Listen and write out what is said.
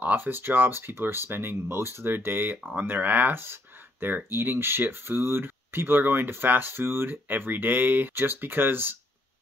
Office jobs, people are spending most of their day on their ass. They're eating shit food. People are going to fast food every day just because.